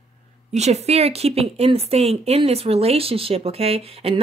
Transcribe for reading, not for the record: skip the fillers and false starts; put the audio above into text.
You should fear staying in this relationship, okay? And